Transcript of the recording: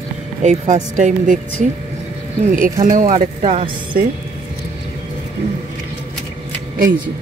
এই first time দেখছি। এখানেও আরেকটা আসছে, এই যে।